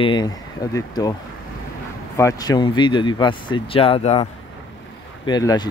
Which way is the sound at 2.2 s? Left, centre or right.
Centre.